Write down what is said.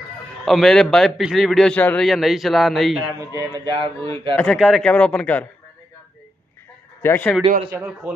और मेरे भाई, पिछली वीडियो चल रही है, नहीं चला नहीं। मुझे मैं जान कर। अच्छा कर, कैमरा ओपन कर, रिएक्शन वीडियो वाला चैनल खोल।